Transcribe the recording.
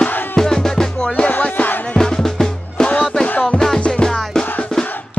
เพื่อนก็ตะโกนเรียกว่าสันนะครับ เพราะว่าเป็นกองหน้าเชียงราย